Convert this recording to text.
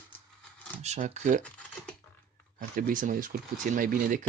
Așa că ar trebui să mă descurc puțin mai bine decât.